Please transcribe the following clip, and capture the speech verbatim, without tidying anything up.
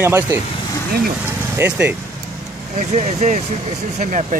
Llama este? Niño. Este. Ese, ese, ese, ese se me apegó.